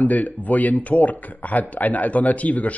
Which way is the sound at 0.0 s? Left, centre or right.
Left.